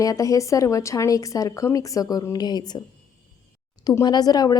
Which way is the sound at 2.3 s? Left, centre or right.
Left.